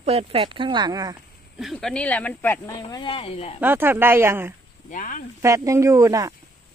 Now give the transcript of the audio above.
เปิดแฟลชข้างหลังอ่ะ ก็นี่แหละมันแปดในไม่ได้นี่แหละ แล้วทำได้ยังอ่ะ ยัง แฟลชยังอยู่น่ะ